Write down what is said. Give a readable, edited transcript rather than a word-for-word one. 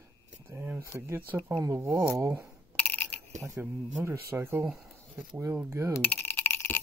And if it gets up on the wall like a motorcycle, it will go.